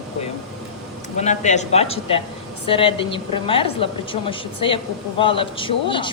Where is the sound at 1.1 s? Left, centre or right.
Left.